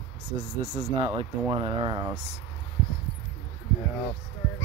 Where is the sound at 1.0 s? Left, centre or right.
Centre.